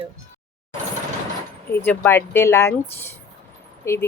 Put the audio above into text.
এই যে birthday lunch. এই।